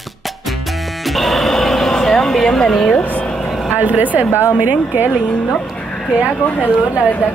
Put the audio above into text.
Sean bienvenidos al reservado. Miren qué lindo, qué acogedor, la verdad.